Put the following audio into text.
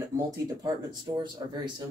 Multi-department stores are very similar.